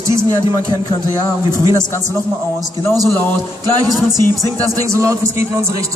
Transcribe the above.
Diesem Jahr, die man kennen könnte, ja, und wir probieren das Ganze nochmal aus. Genauso laut, gleiches Prinzip, singt das Ding so laut, wie es geht in unsere Richtung.